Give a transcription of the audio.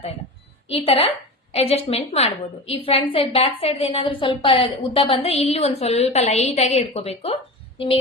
ಇಲ್ಲ. ಈ ತರ ಅಡ್ಜಸ್ಟ್ಮೆಂಟ್ ಮಾಡ್ಬೋದು. ಈ front side, back side ಏನಾದ್ರೂ ಸ್ವಲ್ಪ ಉದ್ದ ಬಂದ್ರೆ ಇಲ್ಲಿ ಒಂದ್ ಸ್ವಲ್ಪ ಲೈಟ್ ಆಗಿ ಇಟ್ಕೋಬೇಕು ನಿಮಗೆ.